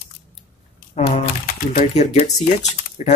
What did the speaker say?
We'll write here getch. It